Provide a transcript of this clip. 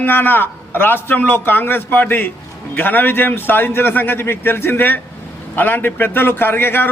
తెలంగాణ రాష్ట్రంలో కాంగ్రెస్ పార్టీ ఘన విజయం సాధించిన సంగతి మీకు తెలిసిందే. అలాంటి పెద్దలు ఖర్గే గారు.